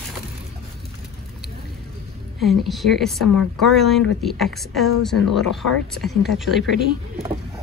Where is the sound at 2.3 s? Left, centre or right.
Centre.